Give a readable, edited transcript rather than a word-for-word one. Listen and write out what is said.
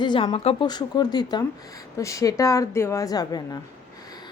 যে জামা কাপড় শুকোর দিতাম, তো সেটা আর দেওয়া যাবে না।